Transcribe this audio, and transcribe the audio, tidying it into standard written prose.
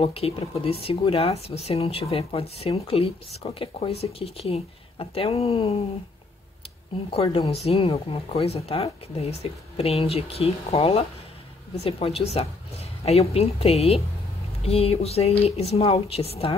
Coloquei pra poder segurar, se você não tiver, pode ser um clips, qualquer coisa aqui que... Até um cordãozinho, alguma coisa, tá? Que daí você prende aqui, cola, você pode usar. Aí eu pintei e usei esmaltes, tá?